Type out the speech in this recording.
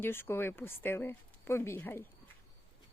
Дюшку випустили. Побігай.